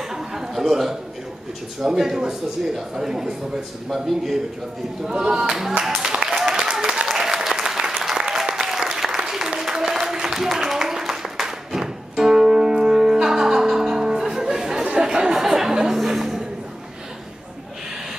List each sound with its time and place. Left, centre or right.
0.1 s a sound: centre
1.8 s a man's voice: centre
5.0 s speech: right
6.7 s applause: right
15.0 s chatter: centre
15.3 s music: centre